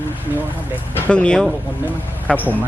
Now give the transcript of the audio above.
นิ้วครับเล็ก ครึ่งนิ้ว 6 หุ่นได้มั้ง ครับผม